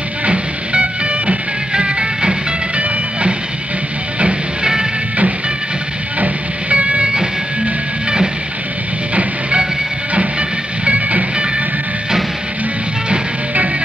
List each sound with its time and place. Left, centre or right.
0.3 s music: right
6.7 s train: right
10.9 s music: right